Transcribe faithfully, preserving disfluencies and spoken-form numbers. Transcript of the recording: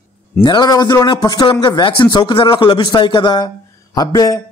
నెలల వ్యవధిలోనే పుష్కలంగా వ్యాక్సిన్ చౌక ధరలకు లభిస్తాయి కదా. అబ్బే.